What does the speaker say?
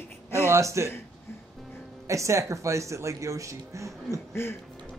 I lost it. I sacrificed it like Yoshi.